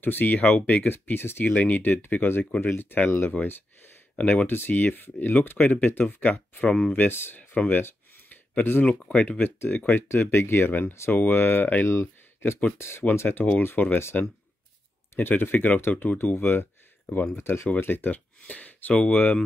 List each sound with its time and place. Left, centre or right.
0.0 s speech: left
1.0 s speech: left
1.5 s speech: left
4.2 s speech: left
4.5 s speech: left
7.5 s speech: left
7.8 s a sound: left
9.0 s speech: centre
10.0 s speech: left
13.6 s speech: left
15.2 s speech: left